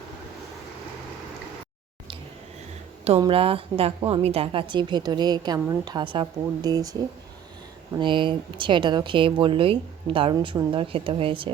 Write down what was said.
তোমরা দেখো, আমি দেখাচ্ছি ভেতরে কেমন ঠাসা পুর দিয়েছি। মানে ছেলেটা তো খেয়ে বললোই দারুণ সুন্দর খেতে হয়েছে।